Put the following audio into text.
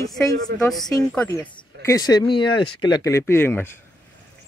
62510. ¿Qué semilla es la que le piden más?